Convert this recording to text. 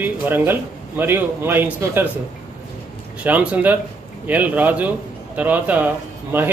వరంగల్ మరియు మా inspectors Shyam Sundar, L రాజు, తర్వాత మహేష్.